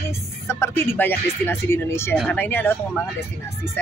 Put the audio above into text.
Seperti di banyak destinasi di Indonesia, karena ini adalah pengembangan destinasi.